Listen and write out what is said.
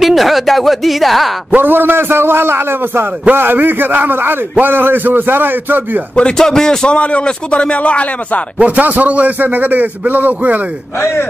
Dhinaxoo daawadiidaha. War maysaan waxa la caleema saaray waa Abiikar Axmed Cali, waana ra'iisul wasaaraha Etoobiya. War Etoobiya iyo Soomaaliya oo laysku daray miyaa loo caleema saaray? War taas hore uga haysee naga dhegaysa biladoo ku helay.